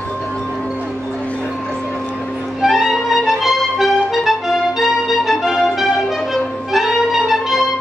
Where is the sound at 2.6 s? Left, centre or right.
Centre.